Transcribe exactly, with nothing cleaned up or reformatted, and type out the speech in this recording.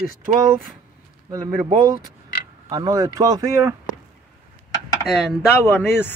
It's twelve millimeter bolt, another twelve here, and that one is.